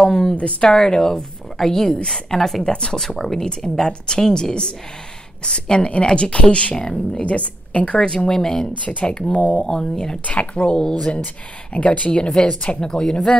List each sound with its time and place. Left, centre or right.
0.6 s a woman's voice: left
2.6 s a woman's voice: left
6.7 s a woman's voice: left
7.2 s a woman's voice: left
8.0 s a woman's voice: left
9.3 s speech: left
9.7 s a woman's voice: left
10.2 s a woman's voice: left
10.6 s a woman's voice: left
11.7 s a woman's voice: left
12.1 s a woman's voice: left